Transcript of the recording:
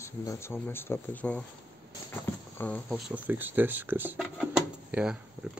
And that's all messed up as well. Also fix this because, yeah.